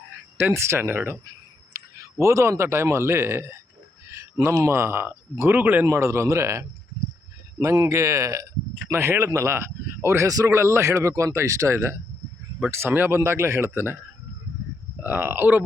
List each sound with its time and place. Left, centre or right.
0.3 s a man's voice: right
1.7 s a sound: right
2.1 s a man's voice: right
5.8 s speech: right
8.9 s a man's voice: right
10.2 s a man's voice: right
10.5 s a man's voice: right
15.0 s speech: right